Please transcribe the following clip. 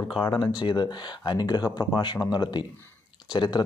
ഉദ്ഘാടനം ചെയ്ത് അനുഗ്രഹ പ്രഭാഷണം നടത്തി. ചരിത്ര.